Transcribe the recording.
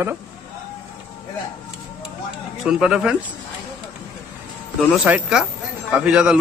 सुन पा रहे फ्रेंड्स, दोनों साइड का काफी ज्यादा।